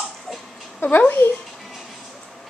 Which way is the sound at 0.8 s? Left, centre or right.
Left.